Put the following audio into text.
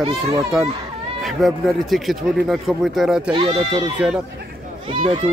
خارج الوطن. أحبابنا اللي تيكتبوا لنا الكومنتيرات، عيالات ورجاله، بنات.